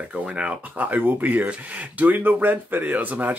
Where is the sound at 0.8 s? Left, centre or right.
Right.